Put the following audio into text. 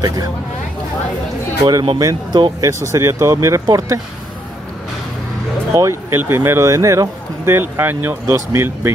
Tecla. Por el momento eso sería todo mi reporte. Hoy, el 1 de enero del año 2020.